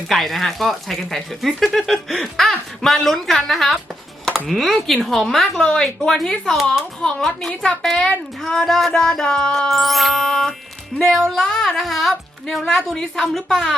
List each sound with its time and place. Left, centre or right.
0.1 s speech: centre
5.4 s a woman's voice: centre
5.8 s a woman's voice: centre